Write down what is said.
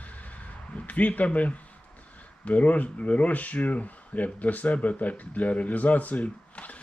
Квітами, вирощую як для себе, так і для реалізації.